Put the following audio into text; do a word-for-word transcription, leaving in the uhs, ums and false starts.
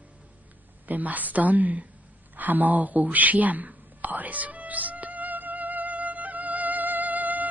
به مستان هم‌آغوشیم آرزوست.